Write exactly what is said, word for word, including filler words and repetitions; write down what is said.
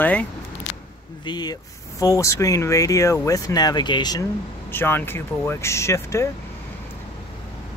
The full screen radio with navigation, John Cooper Works shifter.